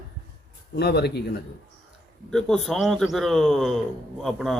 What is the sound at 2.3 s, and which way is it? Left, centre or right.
A man's voice, centre.